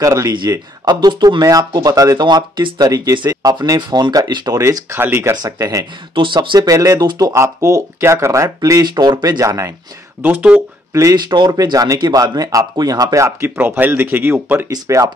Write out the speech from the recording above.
कर लीजिए। अब दोस्तों मैं आपको बता देता हूं आप किस तरीके से अपने फोन का स्टोरेज खाली कर सकते हैं। तो सबसे पहले दोस्तों आपको क्या करना है, प्ले स्टोर पे जाना है। दोस्तों प्ले स्टोर पे जाने के बाद में आपको यहाँ पे आपकी प्रोफाइल दिखेगी ऊपर, इस पे आप